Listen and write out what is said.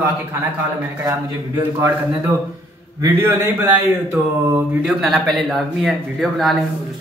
आके खाना खा लो। मैंने कहा यार मुझे वीडियो रिकॉर्ड करने दो, वीडियो नहीं बनाई तो वीडियो बनाना पहले लाजमी है, वीडियो बना लें और।